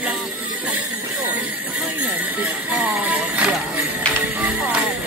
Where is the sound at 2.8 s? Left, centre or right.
Right.